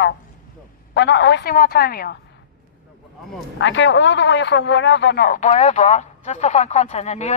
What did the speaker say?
We're not wasting my time here. I came all the way from wherever, not wherever, just to find content, and you're